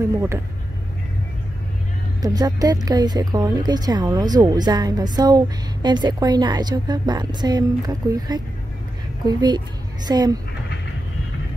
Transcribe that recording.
11 ạ. Tầm giáp Tết cây sẽ có những cái chảo nó rủ dài và sâu. Em sẽ quay lại cho các bạn xem, các quý khách, quý vị xem.